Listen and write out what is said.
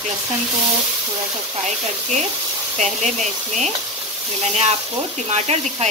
लहसुन को थोड़ा सा फ्राई करके पहले मैं इसमें जो मैंने आपको टमाटर दिखाए।